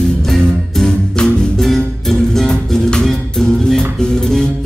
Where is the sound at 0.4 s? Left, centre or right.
Centre.